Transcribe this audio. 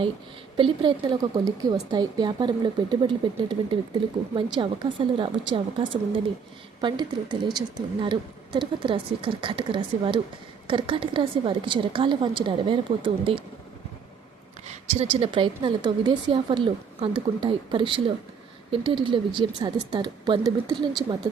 పెళ్లి ప్రయత్నాలు ఒక కొలిక్కి వస్తాయి. వ్యాపారంలో పెట్టుబడులు పెట్టినటువంటి వ్యక్తులకు మంచి అవకాశాలు వచ్చే అవకాశం ఉందని పండితులు తెలియజేస్తూ ఉన్నారు. తరువాత రాశి కర్కాటక రాశి వారు. కర్కాటక రాశి వారికి చిరకాల వాంఛ నెరవేరబోతూ ఉంది. చిన్న చిన్న ప్రయత్నాలతో విదేశీ ఆఫర్లు అందుకుంటాయి. పరీక్షలో, ఇంటర్వ్యూలో విజయం సాధిస్తారు. బంధుమిత్రుల నుంచి మద్దతు.